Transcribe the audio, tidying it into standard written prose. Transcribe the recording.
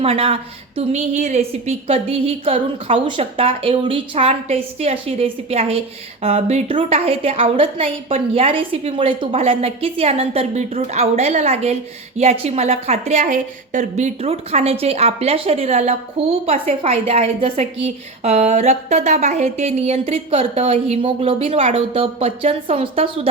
म्हणा, तुम्ही ही रेसिपी कधीही करून खाऊ शकता. एवढी छान टेस्टी अशी रेसिपी आहे. बीटरूट आहे ते आवडत नाही, पण या रेसिपीमुळे तुम्हाला नक्कीच यानंतर बीटरूट आवडायला लागेल याची मला खात्री आहे. तर बीटरूट खाण्याचे आपल्या शरीराला खूप असे फायदे आहेत, जसं की रक्तदाब आहे ते नियंत्रित करतं, हिमोग्लोबिन वाढवतं, पचन संस्था सुधारते.